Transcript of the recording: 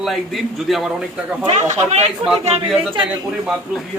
একদিন যদি আমার অনেক টাকা হয়। অফার প্রাইস মাত্র 2000 টাকা করে, মাত্র।